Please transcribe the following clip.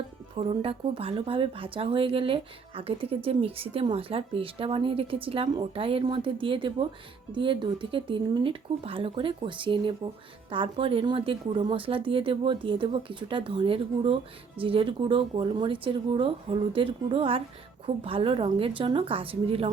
ফোড়নটা খুব ভালোভাবে ভাজা হয়ে গেলে আগে থেকে যে মিক্সিতে মশলার পেস্টটা বানিয়ে রেখেছিলাম ওটাই এর মধ্যে দিয়ে দেব। দিয়ে 2 থেকে 3 মিনিট খুব ভালো করে কষিয়ে নেব। তারপর এর মধ্যে গুঁড়ো মশলা দিয়ে দেব। দিয়ে দেবো কিছুটা ধনের গুঁড়ো, জিরের গুঁড়ো, গোলমরিচের গুঁড়ো, হলুদের গুঁড়ো আর খুব ভালো রঙের জন্য কাশ্মীরি লঙ্কা।